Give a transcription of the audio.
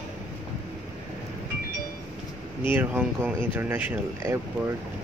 Near Hong Kong International Airport.